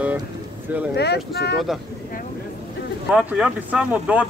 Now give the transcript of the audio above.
Želim još nešto se doda? Ovako, ja bih samo dodao.